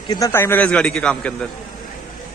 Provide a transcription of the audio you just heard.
कितना टाइम लगा इस गाड़ी के काम के अंदर?